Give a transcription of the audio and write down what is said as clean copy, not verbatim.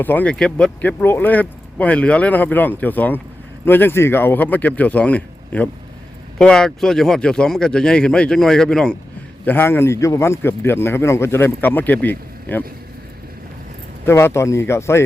สองก็เก็บเบิดเก็บโละเลยครับบ่ให้เหลือเลยนะครับพี่น้องเที่ยวสองหน่วยจังสี่ก็เอาครับมาเก็บเที่ยวสองนี่ครับ เพราะว่าส่วนจะฮอดเที่ยวสองมันก็จะใหญ่ขึ้นมาอีกจักหน่อยครับพี่น้องจะห่างกันอีกอยู่ประมาณเกือบเดือนนะครับพี่น้องก็จะได้กลับมาเก็บอีกนะครับ แต่ว่าตอนนี้ก็ใส่